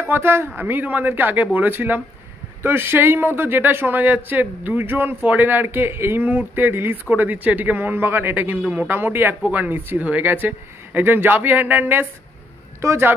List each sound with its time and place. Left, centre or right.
0.1 s a man's voice: right
12.8 s speech: right